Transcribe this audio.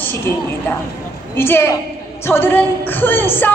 시기입니다. 이제 저들은 큰